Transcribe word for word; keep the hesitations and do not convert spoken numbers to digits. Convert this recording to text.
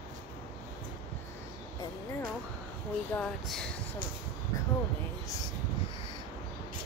And now we got some cones.